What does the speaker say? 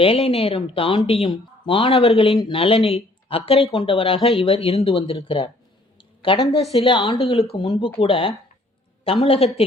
வேலை நேரம் தாண்டியும் மாணவர்களின் நலனில் அக்கறை கொண்டவராக இவர் இருந்து வந்திருக்கிறார். கடந்த சில ஆண்டுகளுக்கு முன்பு கூட தமிழகத்தில்.